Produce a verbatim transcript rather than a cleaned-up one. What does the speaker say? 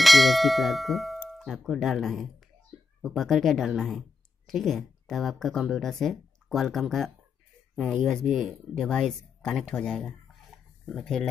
USB plug को आपको डालना है, वो पकड़ के डालना है, ठीक है। तब आपका कंप्यूटर से क्वालकॉम का USB device connect हो जाएगा। फिर।